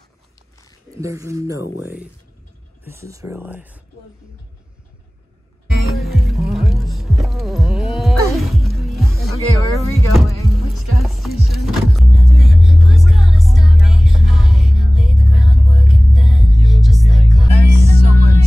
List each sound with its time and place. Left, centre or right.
1.0 s speech: centre
5.9 s music: centre